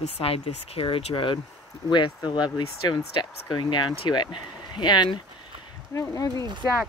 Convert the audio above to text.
Beside this carriage road with the lovely stone steps going down to it. And I don't know the exact